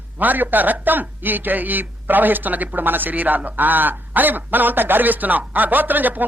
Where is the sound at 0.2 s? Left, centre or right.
Right.